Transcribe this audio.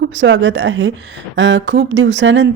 खूप स्वागत आहे. खूप दिवसानंतर.